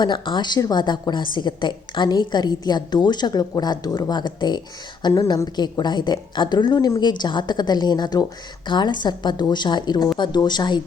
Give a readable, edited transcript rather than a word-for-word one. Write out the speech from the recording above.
ಆಶೀರ್ವಾದ ಕೂಡ ಸಿಗುತ್ತೆ. ಅನೇಕ ರೀತಿಯ ದೋಷಗಳು ಕೂಡ ದೂರವಾಗುತ್ತೆ ಅನ್ನೋ ನಂಬಿಕೆ ಕೂಡ ಇದೆ. ಅದರಲ್ಲೂ ನಿಮಗೆ ಜಾತಕದಲ್ಲಿ ಏನಾದರೂ ಕಾಳಸರ್ಪ ದೋಷ ಇರುವ ದೋಷ.